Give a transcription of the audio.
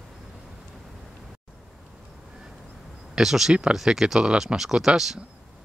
Eso sí, parece que todas las mascotas